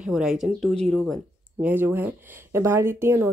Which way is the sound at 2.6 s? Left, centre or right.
Right.